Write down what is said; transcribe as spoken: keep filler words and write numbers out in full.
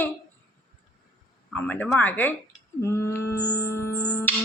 അമ്മന്റെ മകൻ. ഉം.